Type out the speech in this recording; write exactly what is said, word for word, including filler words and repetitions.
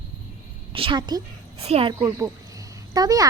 সাথে শেয়ার করব। তবে।